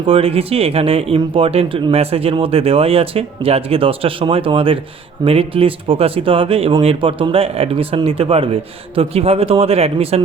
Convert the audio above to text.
করে রেখেছি। এখানে ইম্পর্টেন্ট মেসেজের মধ্যে দেওয়াই আছে যে আজকে 10টার সময় তোমাদের মেরিট লিস্ট প্রকাশিত হবে এবং এরপর তোমরা অ্যাডমিশান নিতে পারবে। তো কিভাবে তোমাদের অ্যাডমিশান